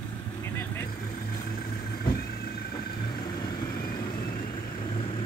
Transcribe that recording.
En el medio.